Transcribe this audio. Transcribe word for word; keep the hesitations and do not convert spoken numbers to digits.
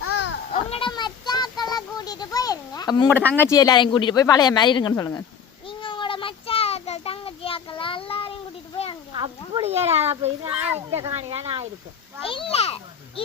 உங்களோட மச்சாக்களை கூட்டிட்டு போயிருங்க. உங்களோட தங்கச்சி எல்லாரையும் கூட்டிட்டு போய் பழைய மாதிரி இருங்கன்னு சொல்லுங்க. நீங்க உங்களோட மச்சாக்கள் தங்கச்சி ஆக்கள் எல்லாரையும் கூட்டிட்டு போய் அங்க. அப்படி ஏறாத. அப்ப இது நான் இந்த காணி தான் நான் இருக்கேன். இல்ல.